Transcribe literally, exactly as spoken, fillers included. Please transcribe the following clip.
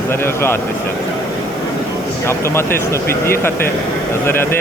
Заряджатися. Автоматично під'їхати, зарядити.